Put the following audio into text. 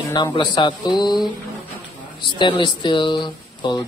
6+1 stainless steel.